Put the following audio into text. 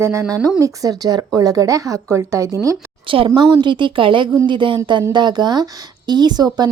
ಇದನ್ನು ನಾನು mixer jar ಒಳಗಡೆ ಹಾಕ್ಕೊಳ್ತಾ ಇದ್ದೀನಿ. ಚರ್ಮ ಒಂದು ರೀತಿ ಕಳೆಗುಂದಿದೆ ಅಂತ ಅಂದಾಗ ಈ ಸೋಪನ್ನು.